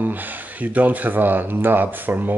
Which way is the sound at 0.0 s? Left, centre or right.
Right.